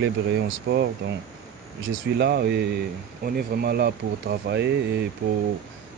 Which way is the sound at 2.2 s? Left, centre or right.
Right.